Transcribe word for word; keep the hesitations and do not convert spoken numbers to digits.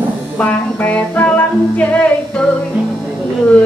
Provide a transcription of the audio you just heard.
Bạn bè xa lánh chê cười. Người.